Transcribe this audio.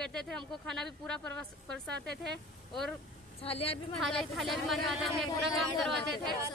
बैठते थे, हमको खाना भी पूरा परसाते थे और थालियाँ भी मंजवाते थे, पूरा काम करवाते थे।